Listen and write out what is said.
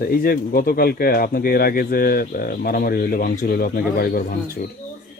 এই যে গতকালকে আপনাকে এর আগে যে মারামারি হইলো, ভাঙচুর হইলো, আপনাকে বাড়িঘর ভাঙচুর,